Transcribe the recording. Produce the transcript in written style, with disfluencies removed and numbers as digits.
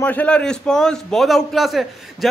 माशाल्लाह रिस्पांस बहुत out class है।